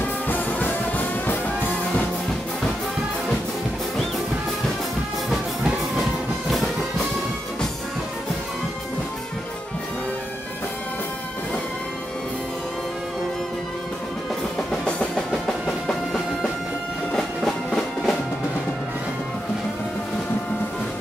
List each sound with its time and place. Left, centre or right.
0.0 s music: left
14.7 s music: centre